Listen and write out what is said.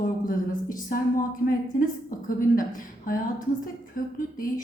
Sorguladınız, içsel muhakeme ettiniz, akabinde hayatınızda köklü değişim.